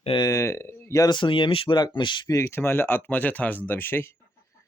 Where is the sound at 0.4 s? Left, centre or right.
Left.